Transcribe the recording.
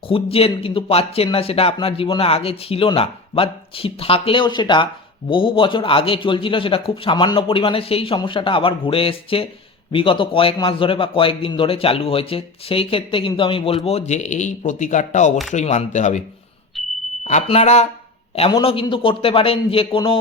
খুঁজছেন কিন্তু পাচ্ছেন না, সেটা আপনার জীবনে আগে ছিল না বা থাকলেও সেটা বহু বছর আগে চলছিল, সেটা খুব সামান্য পরিমাণে, সেই সমস্যাটা আবার ঘুরে এসছে, বিগত কয়েক মাস ধরে বা কয়েকদিন ধরে চালু হয়েছে, সেই ক্ষেত্রে কিন্তু আমি বলবো যে এই প্রতিকারটা অবশ্যই মানতে হবে। আপনারা এমনও কিন্তু করতে পারেন যে কোনো